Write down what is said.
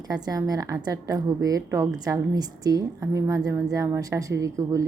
কাঁচা আমের আচারটা হবে টক ঝাল মিষ্টি। আমি মাঝে মাঝে আমার শাশুড়িকে বলি।